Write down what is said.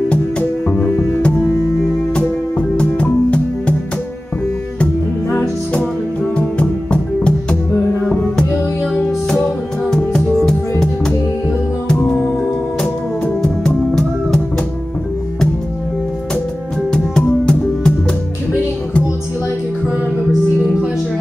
And I just wanna know, but I'm a real young soul and I'm too afraid to be alone. Committing cruelty like a crime, but receiving pleasure.